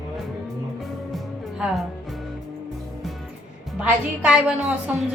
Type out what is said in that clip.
हा, भाजी काय बनवा समजू.